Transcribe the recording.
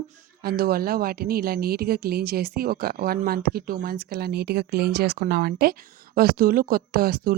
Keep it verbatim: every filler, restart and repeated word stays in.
అందువల్ల వాటిని ఇలా నీట్గా క్లీన్ చేసి ఒక వన్ మంత్కి, టూ మంత్స్కి అలా నీట్గా క్లీన్ చేసుకున్నామంటే వస్తువులు కొత్త వస్తువులు.